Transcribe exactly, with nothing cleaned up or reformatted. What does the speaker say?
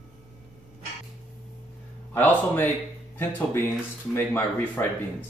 I also make pinto beans to make my refried beans.